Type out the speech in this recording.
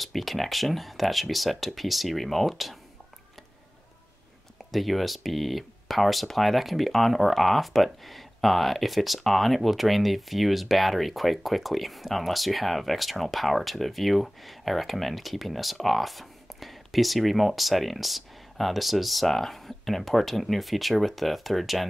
USB connection, that should be set to PC remote. The USB power supply, that can be on or off, but if it's on, it will drain the View's battery quite quickly unless you have external power to the View. I recommend keeping this off. PC remote settings. This is an important new feature with the third gen.